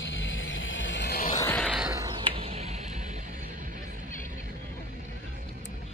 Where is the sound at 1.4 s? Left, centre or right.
Centre.